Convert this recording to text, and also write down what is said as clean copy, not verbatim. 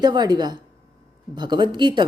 బీదవాడివా? Bhagavad Gita.